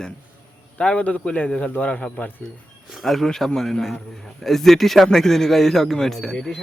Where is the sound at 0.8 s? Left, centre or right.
Centre.